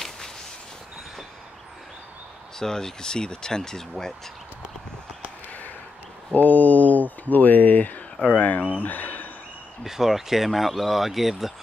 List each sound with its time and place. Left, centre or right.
2.6 s speech: centre
6.3 s speech: left
8.8 s a sound: left
9.8 s speech: centre